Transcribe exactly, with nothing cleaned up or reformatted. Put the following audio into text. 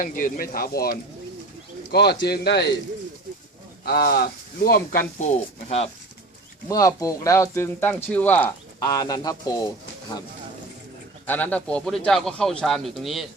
ยั่งยืนไม่ถาวร ก็จึงได้ อ่าร่วมกันปลูกนะครับ เมื่อปลูกแล้วจึงตั้งชื่อว่าอานันทโพครับ อานันทโพพระพุทธเจ้าก็เข้าฌานอยู่ตรงนี้